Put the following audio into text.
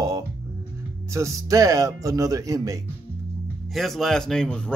To stab another inmate. His last name was